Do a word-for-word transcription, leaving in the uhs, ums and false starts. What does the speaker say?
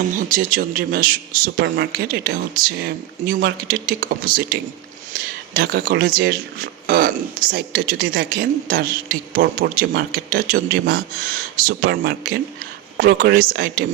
নাম হচ্ছে Chandrima super market. এটা হচ্ছে নিউ মার্কেটের ঠিক অপোজিটিং। ঢাকা কলেজের সাইডটা যদি দেখেন, তার ঠিক পরপর যে মার্কেটটা, Chandrima super market, crockeries item.